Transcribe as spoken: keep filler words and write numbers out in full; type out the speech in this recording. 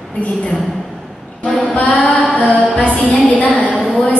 Begitu. Lupa eh, pastinya kita harus.